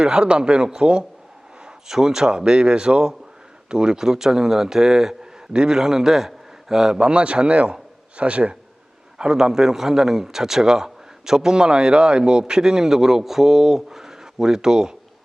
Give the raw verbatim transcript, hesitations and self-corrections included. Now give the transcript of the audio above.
하루도 안 빼놓고 좋은 차 매입해서 또 우리 구독자님들한테 리뷰를 하는데 에, 만만치 않네요. 사실 하루도 안 빼놓고 한다는 자체가 저뿐만 아니라 뭐 피디님도 그렇고 우리 또.